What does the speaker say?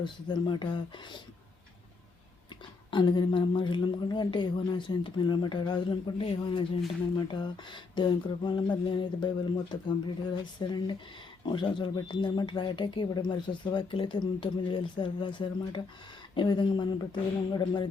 వస్తుంది అనమాట. అందుకని మనం మనుషులు నమ్ముకుంటే అంటే యెహోవాను ఆశ్రయించడం అనమాట. రాజులు నమ్ముకుంటే యెహోవాను ఆశ్రయించడం అనమాట. దేవుని కృప వల్ల మరి నేనైతే బైబిల్ మొత్తం కంప్లీట్గా రాస్తానండి. 3 సంవత్సరాలు పట్టిందనమాట రాయటానికి. ఇప్పుడు మరి స్వస్థ వాక్యాలు అయితే 9000 సార్లు రాశారనమాట. ఈ విధంగా మనం ప్రతిదినం కూడా మరి.